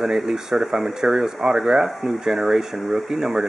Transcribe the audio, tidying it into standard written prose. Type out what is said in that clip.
8 Leaf Certified Materials autograph, new generation rookie, number to